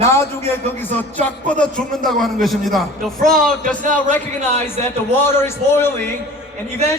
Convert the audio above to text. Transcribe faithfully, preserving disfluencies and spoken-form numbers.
나중에 거기서 쫙 뻗어 죽는다고 하는 것입니다. The frog does not recognize that the water is boiling and eventually.